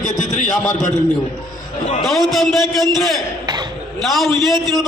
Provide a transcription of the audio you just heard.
ಗೆದ್ದಿದ್ರಿ, ಯಾಮಾರ್ಬೇಡ್ರಿ ನೀವು. ಗೌತಮ್ ಬೇಕಂದ್ರೆ ನಾವು ಇದೇ ತಿಂಗಳು.